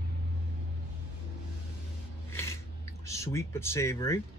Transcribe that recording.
Sweet but savory.